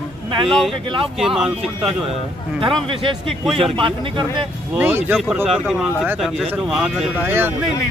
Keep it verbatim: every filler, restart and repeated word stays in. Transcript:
महिलाओं के खिलाफ मानसिकता जो है, धर्म विशेष की कोई हम बात नहीं करते। वो नहीं, इसी प्रकार की मानसिकता की है जो वहाँ नहीं नहीं।